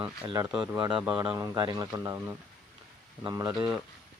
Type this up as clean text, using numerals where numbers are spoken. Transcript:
എല്ലായിടത്തും ഒരുപാട് അപകടങ്ങളും കാര്യങ്ങളൊക്കെ ഉണ്ടാകുന്നു. നമ്മളൊരു.